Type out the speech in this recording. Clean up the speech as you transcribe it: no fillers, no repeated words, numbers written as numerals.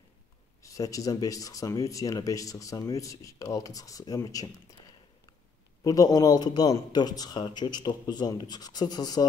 8-dən 5 çıxsam 3, yenə 5 çıxsam 3, 6 çıxsam 2. Burada 16-dan 4 çıxar kök, 9-dan 3. Qısacası.